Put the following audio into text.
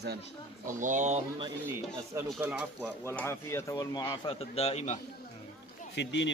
اللهم إني أسألك العفو والعافية والمعافاة الدائمة في الدين.